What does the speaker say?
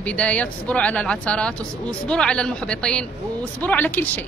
البداية، تصبروا على العثرات وصبروا على المحبطين وصبروا على كل شيء.